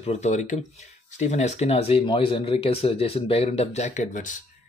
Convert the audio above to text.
பொறுத்த வரைக்கும் Stephen Eskinazi, Moises Henriques, Jason Behrendorff, Jack Edwards.